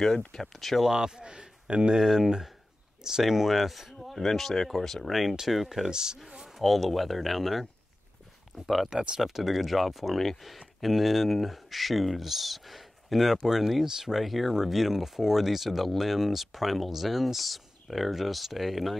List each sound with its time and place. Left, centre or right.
0.4 s speech: centre
0.8 s speech: right
2.0 s speech: centre
3.3 s speech: centre
4.0 s speech: centre
5.5 s speech: centre
5.9 s speech: right
6.5 s speech: centre
8.6 s speech: centre
14.2 s speech: centre